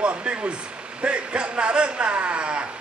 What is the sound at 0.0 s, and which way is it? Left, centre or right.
Speech, right.